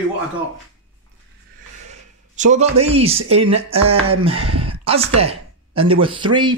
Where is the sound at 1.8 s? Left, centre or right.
Centre.